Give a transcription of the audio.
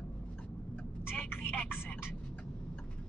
Take the exit.